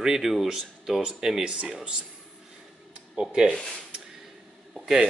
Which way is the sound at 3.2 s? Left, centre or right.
Centre.